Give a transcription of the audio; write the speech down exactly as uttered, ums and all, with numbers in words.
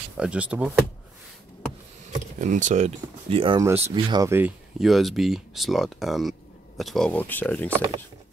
adjustable. Inside the armrest we have a U S B slot and a twelve volt charging station.